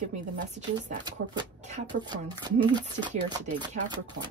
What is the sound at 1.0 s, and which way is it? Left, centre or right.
Speech, centre.